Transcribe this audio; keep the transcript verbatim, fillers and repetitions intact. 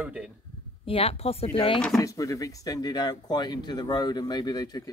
In. Yeah, possibly. You know, this would have extended out quite into the road, and maybe they took it.